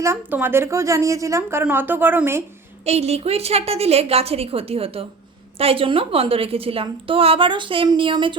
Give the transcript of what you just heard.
তোমাদেরকেও জানিয়েছিলাম, কারণ অত গরমে এই লিকুইড সারটা দিলে গাছেরই ক্ষতি হতো, তাই জন্য বন্ধ রেখেছিলাম। তো আবারও সেম নিয়মে।